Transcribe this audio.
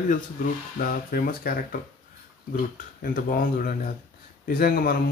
తెలుసు Groot, the famous character Groot. ఎంత బాగుంది చూడండి అది. నిజంగా మనం.